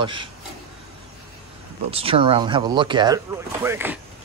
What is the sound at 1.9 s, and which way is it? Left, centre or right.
Speech, centre.